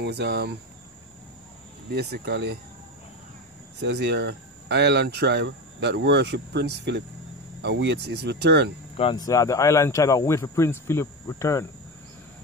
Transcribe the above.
News basically says here, island tribe that worship Prince Philip awaits his return. Can say the island tribe that wait for Prince Philip return.